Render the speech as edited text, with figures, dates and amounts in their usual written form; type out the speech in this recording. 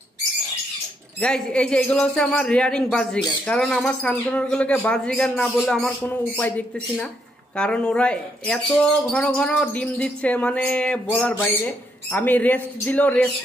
Guys এই যে এগুলো হচ্ছে আমার রেয়ারিং বাজরিগার, কারণ আমার সানকোনরগুলোকে বাজরিগার না বললে আমার কোনো উপায় দেখতেছি না, কারণ ওরা এত ঘন ঘন ডিম দিচ্ছে মানে বলার বাইরে। আমি রেস্ট দিলেও রেস্ট।